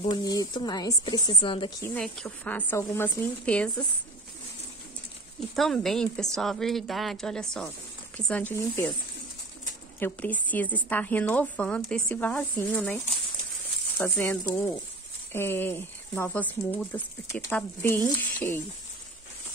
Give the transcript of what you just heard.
Bonito, mas precisando aqui, né, que eu faça algumas limpezas. E também, pessoal, a verdade, olha só, tô precisando de limpeza. Eu preciso estar renovando esse vasinho, né? Fazendo novas mudas, porque tá bem cheio.